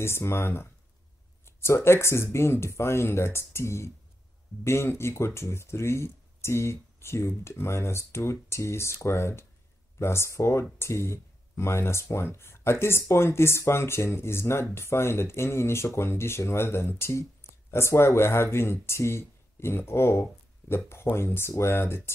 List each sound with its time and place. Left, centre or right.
0.0 s speech: left